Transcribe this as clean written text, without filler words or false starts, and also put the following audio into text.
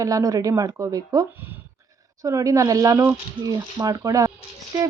ಎಲ್ಲನೂ ರೆಡಿ ಮಾಡ್ಕೋಬೇಕು. ಸೊ ನೋಡಿ, ನಾನೆಲ್ಲನೂ ಮಾಡ್ಕೊಂಡು ಇಷ್ಟೇ.